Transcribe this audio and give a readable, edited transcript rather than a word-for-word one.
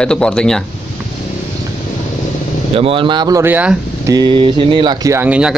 Itu portingnya. Ya mohon maaf lur ya, di sini lagi anginnya.